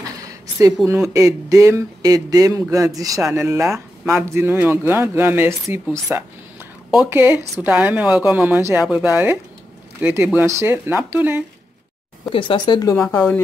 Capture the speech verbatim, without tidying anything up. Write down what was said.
Se pou nou ede m, ede m grandi chanèl la. M ap di nou yon gran, gran mèsi pou sa. Ok, si w ta renmen wè kòman manje a prepare, rete branche, n ap tounen. Ok, sa se dlo makaroni.